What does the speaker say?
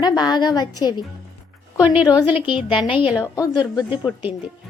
బాగా వచ్చేవి. కొన్ని రోజులకి ధనయ్యలో ఓ దుర్బుద్ధి పుట్టింది.